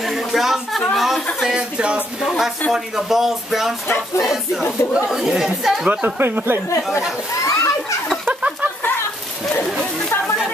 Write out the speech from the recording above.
Bouncing off Santa. That's funny, the ball's bounced off Santa. Go to my malag. Oh, yeah.